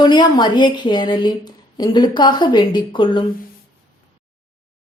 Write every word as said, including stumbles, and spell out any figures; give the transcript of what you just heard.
அந்தோனியா மரிய கியானலி, எங்களுக்காக வேண்டிக் கொள்ளும்.